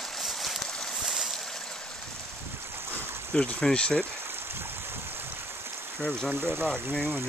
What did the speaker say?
There's the finished set. Trevor's on that log, the main one.